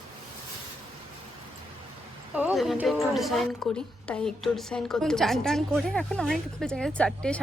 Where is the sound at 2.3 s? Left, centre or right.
Centre.